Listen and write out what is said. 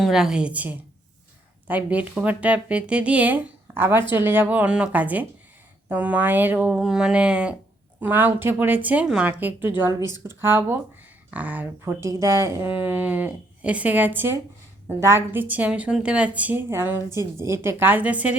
নোংরা হয়েছে। তাই বেড কভারটা পেতে দিয়ে আবার চলে যাব অন্য কাজে। তো মায়ের ও মানে মা উঠে পড়েছে, মাকে একটু জল বিস্কুট খাওয়াবো। আর ফটিকদা এসে গেছে, ডাক দিচ্ছি, আমি শুনতে পাচ্ছি। আমি বলছি এটা কাজটা সেরে।